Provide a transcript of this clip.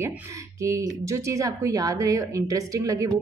है कि जो चीज़ आपको याद रहे और इंटरेस्टिंग लगे वो।